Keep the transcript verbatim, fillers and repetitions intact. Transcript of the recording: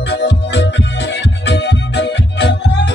(no speech)